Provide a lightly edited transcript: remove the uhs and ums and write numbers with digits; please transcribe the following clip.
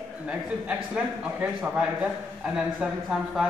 Negative, excellent. Okay, so I write it there. And then 7 times 5.